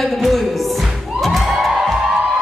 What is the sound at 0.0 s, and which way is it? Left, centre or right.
Music, centre.